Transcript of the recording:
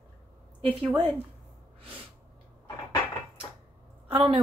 If you would. I don't know.